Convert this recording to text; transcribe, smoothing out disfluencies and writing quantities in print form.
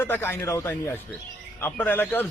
তাকে আইনের আওতায় নিয়ে আসবে। আপনার এলাকার।